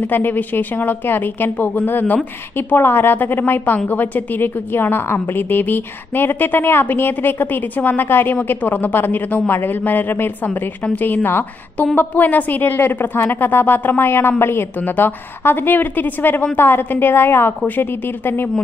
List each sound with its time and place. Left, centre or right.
0.0 s a woman's voice: left